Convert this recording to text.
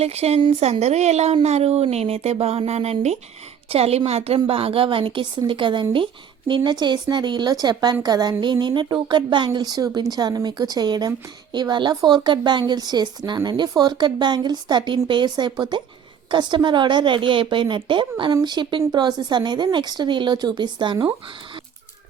Collections. అందరూ ఎలా ఉన్నారు? నేనైతే బాగున్నానండి. చలి మాత్రం బాగా వణికిస్తుంది కదండి. నిన్న చేసిన రీల్లో చెప్పాను కదండి, నిన్న 2 కట్ బ్యాంగిల్స్ చూపించాను మీకు చేయడం. ఇవాళ 4 కట్ బ్యాంగిల్స్ చేస్తున్నానండి. 4 cut bangles 13 pairs అయిపోతే customer order ready అయిపోయినట్టే. మనం షిప్పింగ్ ప్రాసెస్ అనేది నెక్స్ట్ రీల్లో చూపిస్తాను.